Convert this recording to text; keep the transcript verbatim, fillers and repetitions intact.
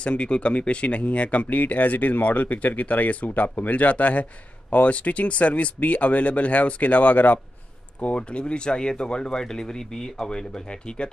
किस्म की कोई कमी पेशी नहीं है। Complete as it is model picture की तरह ये सूट आपको मिल जाता है और स्टिचिंग सर्विस भी अवेलेबल है। उसके अलावा अगर आपको डिलीवरी चाहिए तो world wide delivery भी अवेलेबल है, ठीक है।